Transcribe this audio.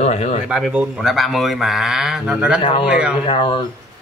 Hiểu rồi. Này 30V. Còn nó 30 mà, nó đánh thủng liền. Nó cao hơn.